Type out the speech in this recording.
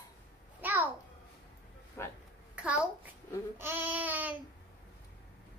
No. What? Coke and.